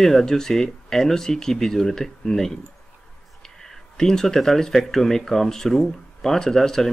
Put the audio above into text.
राज्यों से एनओसी की भी जरूरत नहीं। 343 फैक्ट्रियों में काम शुरू, 5000